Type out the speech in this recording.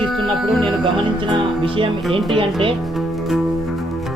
తీస్తున్నప్పుడు నేను గమనించిన విషయం ఏంటి అంటే.